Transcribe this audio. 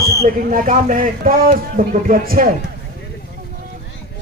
लेकिन नाकाम रहे। 10 बनकोटिया 6।